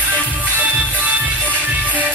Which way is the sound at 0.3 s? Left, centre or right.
Right.